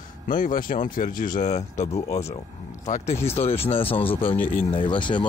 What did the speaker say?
No i właśnie on twierdzi, że to był orzeł. Fakty historyczne są zupełnie inne i właśnie.